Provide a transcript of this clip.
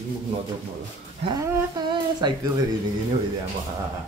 Mukh nodok molo. Cycle ini gini hoile ama.